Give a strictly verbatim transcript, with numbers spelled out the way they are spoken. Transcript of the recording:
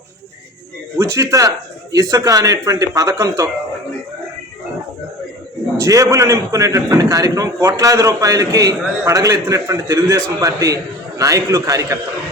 ఉచిత ఇసుక అనేటువంటి పథకంతో జేబులు నింపుకునేటటువంటి కార్యక్రమం కోట్లాది రూపాయలకి పడగలెత్తినటువంటి తెలుగుదేశం పార్టీ నాయకులు, కార్యకర్తలు.